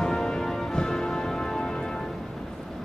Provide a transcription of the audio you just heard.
(no speech)